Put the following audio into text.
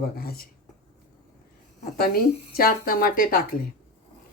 बघा असे. आता मी 4 टमाटे टाकले.